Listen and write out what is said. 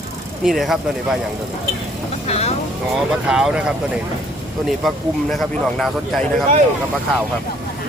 นี่เลยครับตัวนี้ปลาอย่างตัวนี้ อ๋อปลาขาวนะครับตัวนี้ ตัวนี้ปลากุมนะครับพี่น้องน่าสนใจนะครับพี่น้องครับปลาขาวครับ